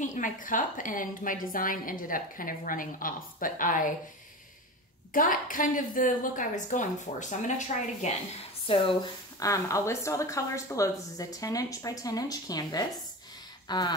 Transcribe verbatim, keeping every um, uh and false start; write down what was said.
Paint in my cup and my design ended up kind of running off, but I got kind of the look I was going for, so I'm gonna try it again. So um, I'll list all the colors below. This is a ten inch by ten inch canvas. Um,